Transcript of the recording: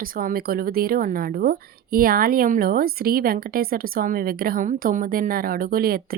స్వామి కొలువుదీరి ఉన్నాడు. ఈ ఆలయంలో శ్రీ వెంకటేశ్వర స్వామి విగ్రహం 9.5 అడుగుల ఎత్తులో.